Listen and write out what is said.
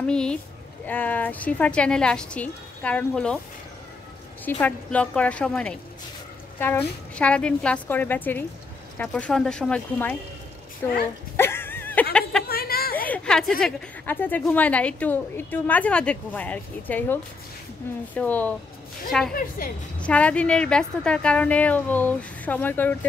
আমি শিফার চ্যানেলে আসছি, কারণ হলো শিফার ব্লগ করার সময় নেই, কারণ সারাদিন ক্লাস করে বেচারি, তারপর সন্ধ্যার সময় ঘুমায়। তো আচ্ছা আচ্ছা আচ্ছা আচ্ছা ঘুমায় না, একটু একটু মাঝে মাঝে ঘুমায় আর কি, যাই হোক। তো সারাদিনের ব্যস্ততার কারণে ও সময় করে উঠতে।